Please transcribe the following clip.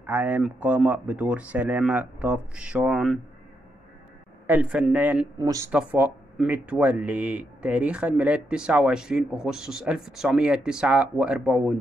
عام، قام بدور سلامة طفشان. الفنان مصطفى متولي، تاريخ الميلاد 29 أغسطس 1949.